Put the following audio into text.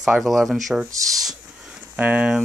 511 shirts, and